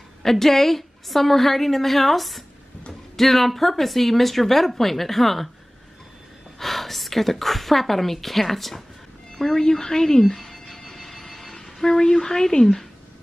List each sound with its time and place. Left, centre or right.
0.2 s a woman's voice: centre
6.6 s a woman's voice: centre
9.6 s a sound: left